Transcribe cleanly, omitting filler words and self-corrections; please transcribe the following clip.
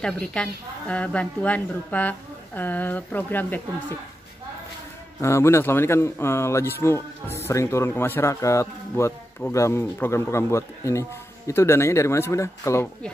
Kita berikan bantuan berupa program Back to Masjid. Bunda, selama ini kan Lazismu sering turun ke masyarakat buat program-program buat ini. Itu dananya dari mana sih, Bunda? Kalau Ya.